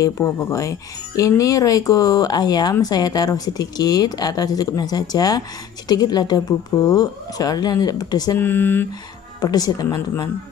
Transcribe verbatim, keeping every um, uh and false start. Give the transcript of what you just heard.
Kepo pokoknya. Ini Royco ayam saya taruh sedikit atau secukupnya saja, sedikit lada bubuk, soalnya tidak pedesan pedes ya teman-teman.